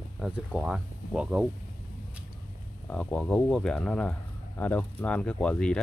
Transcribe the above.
Dứt quả, quả gấu. Quả gấu có vẻ nó là đâu, nó ăn cái quả gì đấy.